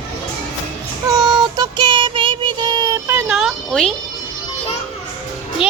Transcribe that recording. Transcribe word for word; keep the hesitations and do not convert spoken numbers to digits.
어, 어떡해, baby들. 빨리 나와. 오잉? 예.